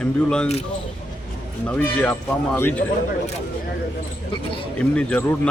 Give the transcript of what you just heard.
Ambulance નવી જે આપવામાં આવી છે, એમની જરૂર.